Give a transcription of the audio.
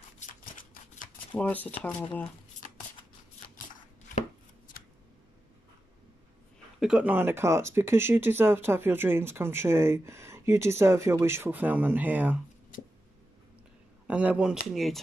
Why is the Tower there? We've got Nine of Cups, because you deserve to have your dreams come true. You deserve your wish fulfillment here. And they're wanting you to